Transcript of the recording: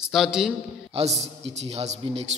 Starting as it has been.